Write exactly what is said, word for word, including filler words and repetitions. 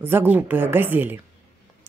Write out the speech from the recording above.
За глупые газели.